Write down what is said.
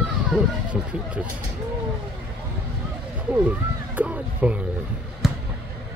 Look, some pizzas. Holy Godfather.